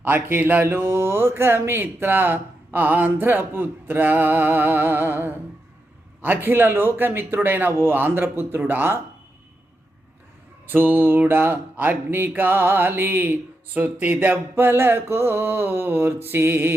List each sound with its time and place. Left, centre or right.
0.0 s mantra: right
10.7 s mantra: right